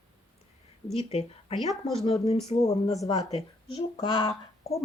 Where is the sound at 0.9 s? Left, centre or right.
Centre.